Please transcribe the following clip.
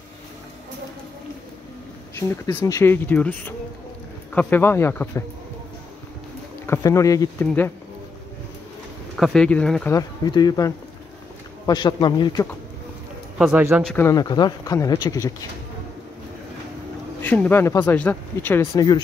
Şimdi bizim şeye gidiyoruz. Kafe var ya, kafe. Kafenin oraya gittiğimde kafeye gidene kadar videoyu ben başlatmam gerek yok. Pasajdan çıkana kadar kamera çekecek. Şimdi ben de pasajda içerisine yürüyüş.